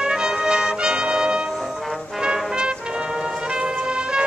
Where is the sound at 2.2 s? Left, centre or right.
Centre.